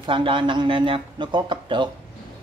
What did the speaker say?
Phan đa năng nè anh em, nó có cấp trượt.